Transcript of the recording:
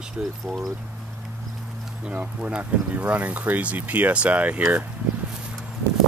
Straightforward. You know, we're not going to be running crazy PSI here.